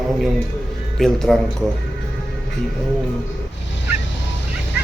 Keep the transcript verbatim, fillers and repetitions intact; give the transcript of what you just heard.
Yung Philtranco. Ayun.